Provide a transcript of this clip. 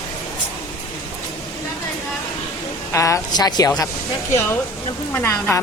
ชาเขียวครับ ชาเขียวน้ำผึ้งมะนาวนะ